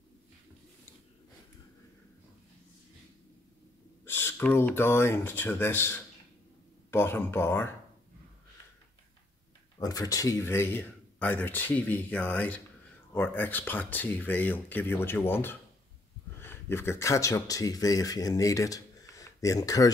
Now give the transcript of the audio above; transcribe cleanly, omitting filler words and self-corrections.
Scroll down to this bottom bar, and for TV, either TV Guide or Expat TV will give you what you want. You've got Catch Up TV if you need it. The